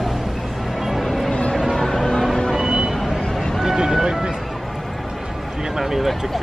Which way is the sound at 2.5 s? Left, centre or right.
Centre.